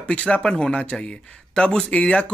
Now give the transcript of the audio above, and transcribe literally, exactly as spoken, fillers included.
पिछड़ापन होना चाहिए, तब उस एरिया को।